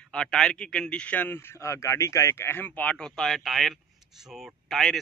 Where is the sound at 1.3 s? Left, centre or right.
Left; by 4.9 s centre.